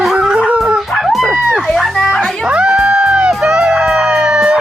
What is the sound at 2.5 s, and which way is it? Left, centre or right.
Music, centre.